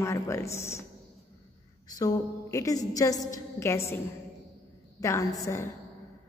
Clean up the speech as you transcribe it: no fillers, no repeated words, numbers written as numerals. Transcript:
Marbles. So it is just guessing the answer.